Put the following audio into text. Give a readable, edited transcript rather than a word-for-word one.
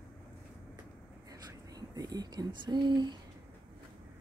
Everything that you can see.